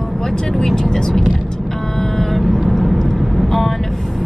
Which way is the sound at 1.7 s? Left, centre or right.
Centre.